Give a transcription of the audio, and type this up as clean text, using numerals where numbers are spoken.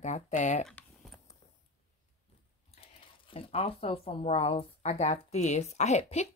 Got that. And also from Ross, I got this. I had picked